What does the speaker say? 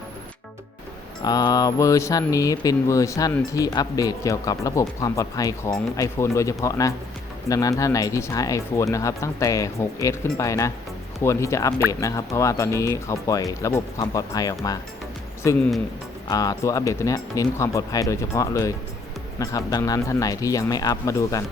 เวอร์ชันนี้เป็นเวอร์ชั่นที่อัปเดตเกี่ยวกับระบบความปลอดภัยของ iPhone โดยเฉพาะนะ ดังนั้นท่านไหนที่ใช้ iPhone นะครับ ตั้งแต่ 6s ขึ้นไปนะ ควรที่จะอัปเดตนะครับ เพราะว่าตอนนี้เขาปล่อยระบบความปลอดภัยออกมา ซึ่งตัวอัปเดตตัวเนี้ยเน้นความปลอดภัยโดยเฉพาะเลยนะครับ ดังนั้นท่านไหนที่ยังไม่อัพมาดูกัน